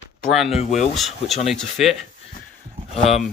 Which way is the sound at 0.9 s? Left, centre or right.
Centre.